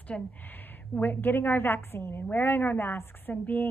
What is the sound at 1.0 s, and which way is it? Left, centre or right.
A woman's voice, left.